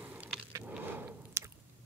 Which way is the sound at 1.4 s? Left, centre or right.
Right.